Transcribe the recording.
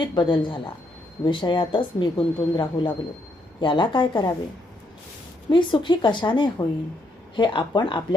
बदल झाला. विषयातच मी गुंतून राहू लागलो. याला काय करावे? मी सुखी कशाने होईन हे आपण आपल्या.